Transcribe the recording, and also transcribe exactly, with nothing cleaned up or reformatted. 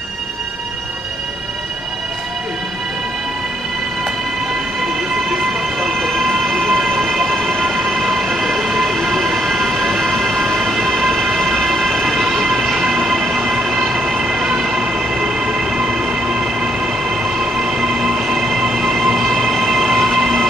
(no speech)